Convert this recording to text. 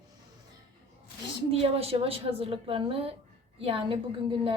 Şimdi yavaş yavaş hazırlıklarını, yani bugün günler.